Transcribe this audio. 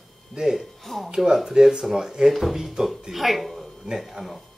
で、今日はとりあえずその8ビートっていうのをね、